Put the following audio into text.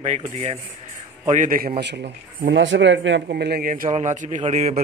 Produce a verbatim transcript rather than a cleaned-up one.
भाई को दिया है। और ये देखें माशाल्लाह मुनासिब रेट में आपको मिलेंगे इंशाल्लाह। नाची भी खड़ी हुई।